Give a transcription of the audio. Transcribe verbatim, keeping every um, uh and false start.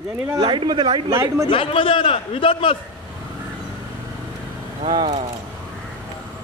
Light मध्ये, light light मध्ये. Light मध्ये आहे ना, विदाउट मास्क. हा.